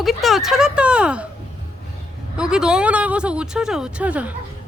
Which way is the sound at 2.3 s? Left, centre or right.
Centre.